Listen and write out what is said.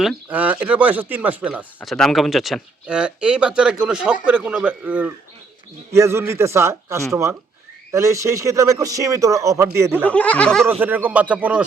এটার বয়স হচ্ছে 3 মাস প্লাস। আচ্ছা, দাম কেমন চাচ্ছেন? এই বাচ্চারা কোনো শখ করে কোনো ইয়াজুর নিতে চায় কাস্টমার, তাহলে সেই ক্ষেত্রে আমি একটু সীমিত অফার দিয়ে দিলাম। সচরাচর এরকম বাচ্চা 1500।